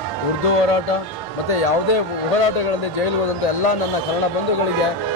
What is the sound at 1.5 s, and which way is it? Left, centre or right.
Speech, left.